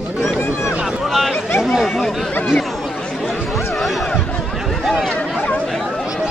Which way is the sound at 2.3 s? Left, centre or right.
Left.